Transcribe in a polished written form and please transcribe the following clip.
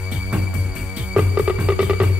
(no speech)